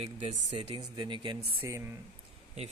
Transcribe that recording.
Click the settings, then you can see if.